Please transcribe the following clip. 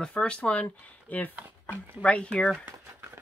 The first one, if right here,